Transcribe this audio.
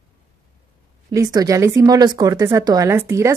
Listo, ya le hicimos los cortes a todas las tiras.